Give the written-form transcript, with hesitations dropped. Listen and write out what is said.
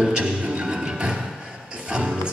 Cielo e fanno.